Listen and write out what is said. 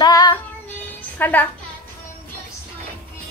간다.